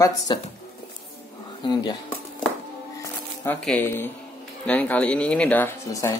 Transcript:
Ini dia. Oke. Dan kali ini udah selesai.